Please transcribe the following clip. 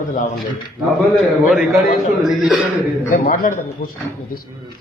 లాభం లేదు. లాభం లేదు. ఓ రికార్డ్ చేస్తుండు, నీకు ఇష్టం లేదు. నేను మాట్లాడతాను, కూర్చో, నువ్వు తీసుకో.